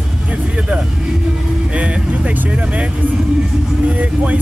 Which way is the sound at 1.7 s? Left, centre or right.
Right.